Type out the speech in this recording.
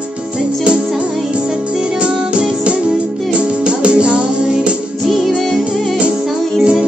सचो साईं सतराम संत अवतारी जीवे साईं।